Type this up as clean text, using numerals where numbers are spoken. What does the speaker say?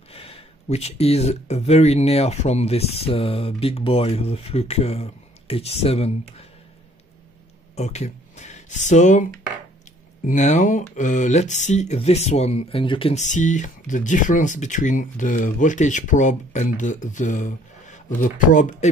which is very near from this big boy, the Fluke H7. Okay, so now let's see this one, and you can see the difference between the voltage probe and the probe.